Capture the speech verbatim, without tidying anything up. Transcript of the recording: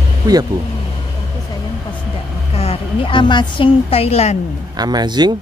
Oh iya, Bu. Tapi sayang pas tidak mekar. Ini Amazing Thailand. Amazing.